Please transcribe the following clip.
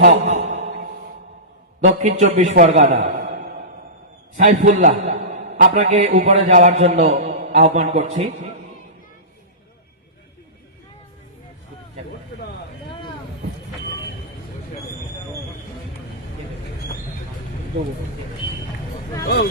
হক, দক্ষিণ 24 পরগনা। সাইফুল্লাহ, আপনাকে উপরে যাওয়ার জন্য আহ্বান করছি।